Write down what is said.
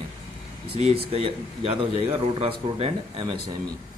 इसलिए इसका याद हो जाएगा road transport and MSME।